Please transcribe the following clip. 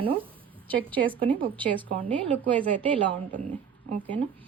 Check చేసుకుని book చేసుకోండి. Look wise అయితే ఇలా ఉంటుంది, ఓకేనా?